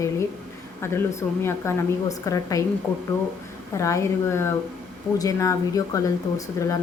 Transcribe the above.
ಹೇಳಿ. ಅದರಲ್ಲೂ ಸೌಮ್ಯ ಅಕ್ಕ ನಮಗೋಸ್ಕರ ಟೈಮ್ ಕೊಟ್ಟು ರಾಯರ ಪೂಜೆನ ವೀಡಿಯೋ ಕಾಲಲ್ಲಿ ತೋರಿಸಿದ್ರಲ್ಲ.